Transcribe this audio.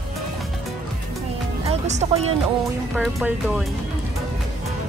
Ayan. Ay, gusto ko yun, oh, yung purple doon.